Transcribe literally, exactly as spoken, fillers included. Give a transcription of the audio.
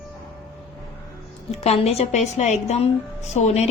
कांद्याच्या पेस्टला एकदम सोनेरी.